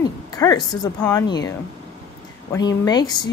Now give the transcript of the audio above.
Curse is upon you. When he makes